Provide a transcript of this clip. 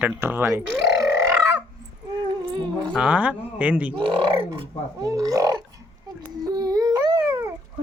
అని. ఏంది?